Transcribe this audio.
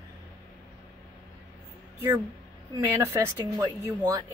You're manifesting what you want.